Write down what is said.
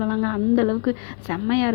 சொல்லலாங்க. அந்த அளவுக்கு செம்மையாக.